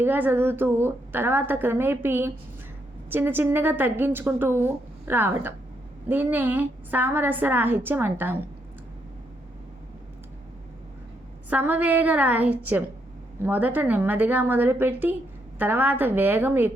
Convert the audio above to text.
చదువుతూ తర్వాత క్రమేపీ చిన్న చిన్నగా తగ్గించుకుంటూ రావటం, దీన్నే సామరస్య రాహిత్యం అంటాము. సమవేగ రాహిత్యం మొదట నెమ్మదిగా మొదలుపెట్టి తర్వాత వేగం.